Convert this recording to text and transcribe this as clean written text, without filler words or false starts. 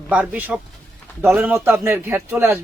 Barbie সব দলের মতো আপনার ঘের চলে আসবে।